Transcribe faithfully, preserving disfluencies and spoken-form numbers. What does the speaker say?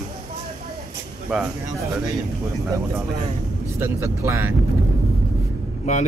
បាទឥឡូវនេះយើងធ្វើដំណើរមកដល់នេះ ស្ទឹងទឹកថ្លា។ បាទ។